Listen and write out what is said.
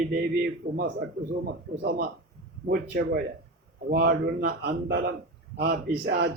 దేవి కుసుమ మూర్ఛపోయా. వాడున్న అందలం ఆ పిశాచ.